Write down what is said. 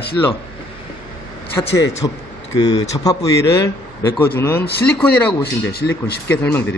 Sealer. 차체 접합 부위를 메꿔주는 실리콘이라고 보시면 돼요. 실리콘 쉽게 설명드리면.